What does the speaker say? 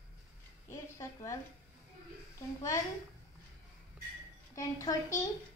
Here's the 12, then 12, then 13.